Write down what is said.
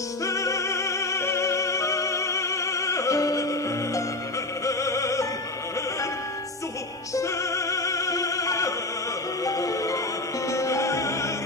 So sterben.